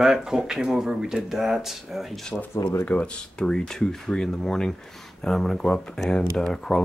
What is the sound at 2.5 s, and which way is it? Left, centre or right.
Speech, left.